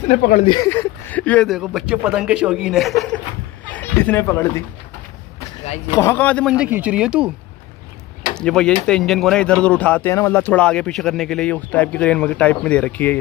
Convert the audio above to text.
इसने पकड़ ली। ये देखो बच्चे पतंग के शौकीन है, इसने पकड़ ली। कहाँ कहाँ से मंजे खींच रही है तू? ये भैया इस इंजन को ना इधर उधर उठाते हैं ना, मतलब थोड़ा आगे पीछे करने के लिए, ये उस टाइप की क्रेन वगैरह टाइप में दे रखी है।